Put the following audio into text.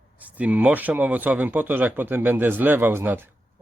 Z tym moszczem owocowym po to, że jak potem będę zlewał z nad